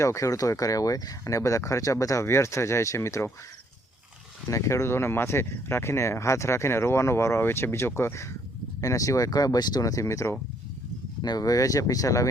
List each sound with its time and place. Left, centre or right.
0.0 s speech: left
2.2 s speech: left
4.4 s speech: left
8.8 s speech: left
11.2 s speech: left